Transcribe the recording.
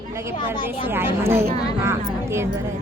लगे परदेशी आहे. नाही. हा, तेच बरं आहे.